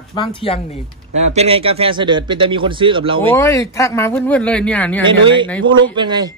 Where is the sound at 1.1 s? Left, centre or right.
Right.